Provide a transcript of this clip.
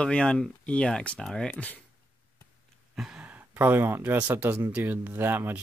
Sylveon EX now, right? Probably won't. Dress Up doesn't do that much.